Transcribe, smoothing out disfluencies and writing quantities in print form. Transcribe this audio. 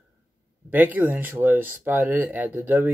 Becky Lynch was spotted at the